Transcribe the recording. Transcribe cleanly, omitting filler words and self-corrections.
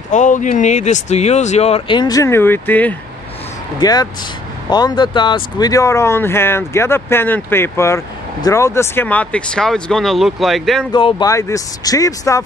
All you need is to use your ingenuity, get on the task with your own hand, get a pen and paper, draw the schematics, how it's gonna look like, then go buy this cheap stuff.